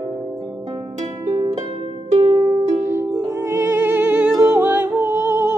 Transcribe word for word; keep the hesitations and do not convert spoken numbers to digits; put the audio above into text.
Yea, though I walk.